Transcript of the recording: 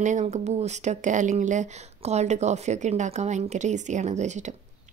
നമുക്ക് ബൂസ്റ്റൊക്കെ അല്ലെങ്കിൽ കോൾഡ് കോഫിയൊക്കെ ഉണ്ടാക്കാൻ ഭയങ്കര ഈസിയാണ് ഇത് വെച്ചിട്ട്.